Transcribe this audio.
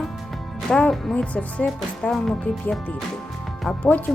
Та ми це все поставимо кип'ятити. А потім